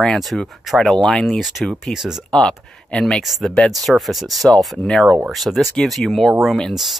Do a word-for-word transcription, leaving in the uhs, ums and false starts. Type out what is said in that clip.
Brands who try to line these two pieces up and makes the bed surface itself narrower. So this gives you more room inside.